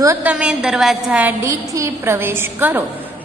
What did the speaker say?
જો તમે દરવાજા ડીથી પ્રવેશ કરો.